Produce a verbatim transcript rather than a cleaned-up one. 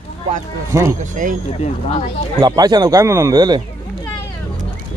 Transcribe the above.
Cuatro, cinco, seis. La pacha anda buscando donde dele.